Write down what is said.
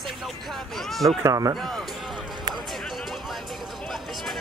No comment.